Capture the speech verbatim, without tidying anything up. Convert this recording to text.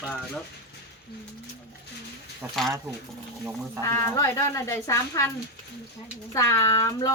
ป่าเนาะ แต่สาธุยกมือสาธุ อ่าร้อยดอนน่ะได้สามพันสาม